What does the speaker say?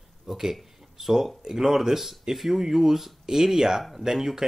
Okay, so ignore this. If you use area, then you can